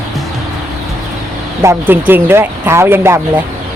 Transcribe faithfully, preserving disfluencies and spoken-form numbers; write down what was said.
ดำจริง ๆ ด้วย เท้ายังดำเลย